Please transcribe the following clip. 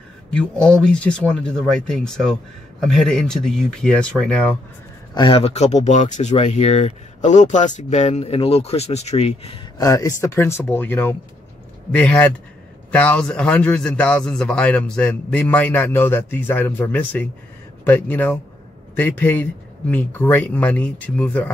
You always just want to do the right thing. So I'm headed into the UPS right now. I have a couple boxes right here, a little plastic bin and a little Christmas tree. It's the principle, you know. They had thousands, hundreds and thousands of items, and they might not know that these items are missing, but you know, they paid me great money to move their